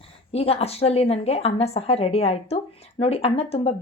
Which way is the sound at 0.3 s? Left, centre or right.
Left.